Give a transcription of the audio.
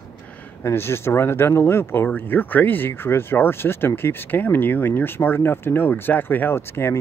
And it's just to run it down the loop, or you're crazy because our system keeps scamming you and you're smart enough to know exactly how it's scamming.